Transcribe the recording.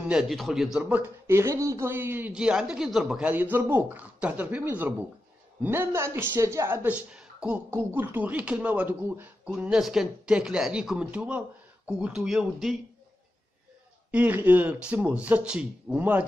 النادي يدخل يضربك، إيه غير يجي عندك يضربك، هذا يضربوك، تهدر فيهم يضربوك. ما عندكش شجاعة باش كو قلتوا غير كلمة واحدة، كو الناس كانت تاكله عليكم انتوما، كو قلتوا يا ودي إيه تسموه زاتشي وما.